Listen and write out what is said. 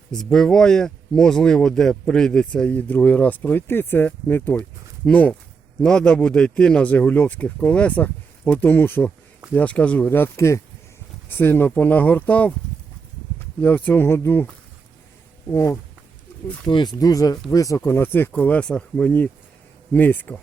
Збиває, можливо, де прийдеться її другий раз пройти, це не той. Но треба буде йти на жигульовських колесах, тому що, я ж кажу, рядки сильно понагортав я в цьому году. О, тобто дуже високо на цих колесах мені низько.